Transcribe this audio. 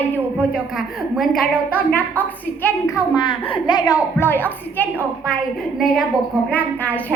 อยู่พระเจ้าค่ะ เหมือนกับเราต้อนรับออกซิเจนเข้ามา และเราปล่อยออกซิเจนออกไปในระบบของร่างกาย